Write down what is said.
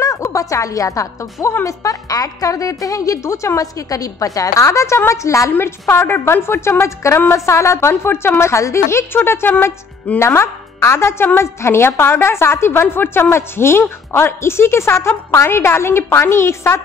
ना वो बचा लिया था, तो वो हम इस पर ऐड कर देते हैं। ये 2 चम्मच के करीब बचा है। आधा चम्मच लाल मिर्च पाउडर, 1/4 चम्मच गरम मसाला, 1/4 चम्मच हल्दी, 1 छोटा चम्मच नमक, आधा चम्मच धनिया पाउडर, साथ ही 1/4 चम्मच हींग और इसी के साथ हम पानी डालेंगे। पानी एक साथ।